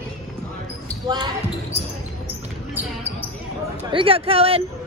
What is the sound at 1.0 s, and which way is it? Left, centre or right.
Basketball bounce, centre.